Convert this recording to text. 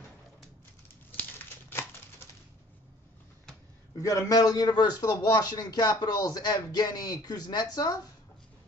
We've got a Metal Universe for the Washington Capitals, Evgeny Kuznetsov.